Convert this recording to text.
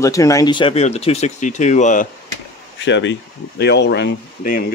The 290 Chevy or the 262 Chevy, they all run damn good.